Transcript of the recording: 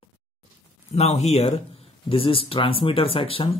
Now here, this is transmitter section.